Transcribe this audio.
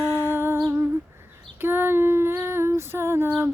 Gönlüm sana.